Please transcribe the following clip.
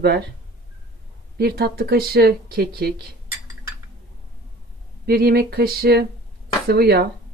Biber, 1 tatlı kaşığı kekik, 1 yemek kaşığı sıvı yağ.